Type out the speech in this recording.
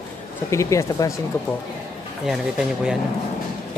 Sa Pilipinas, napansin ko po, ayan, nakita niyo po yan.